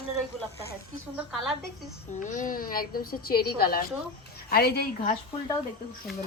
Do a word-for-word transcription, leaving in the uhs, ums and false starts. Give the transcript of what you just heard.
ওই গোলাপটা, হ্যাঁ, কি সুন্দর কালার দেখছিস? হুম, একদম সে চেরি কালার। আর এই যে এই ঘাস ফুলটাও দেখতে খুব সুন্দর।